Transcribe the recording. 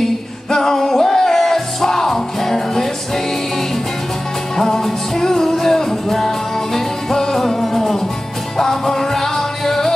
The words fall carelessly onto the ground and puddle up around you.